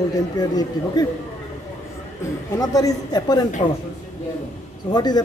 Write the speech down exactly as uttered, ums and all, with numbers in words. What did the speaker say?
Ampere reactive, okay. Another is apparent power. So what is